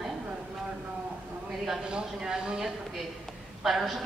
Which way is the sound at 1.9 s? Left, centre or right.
Centre.